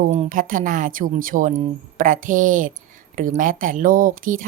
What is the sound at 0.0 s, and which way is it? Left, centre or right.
A woman's voice, right.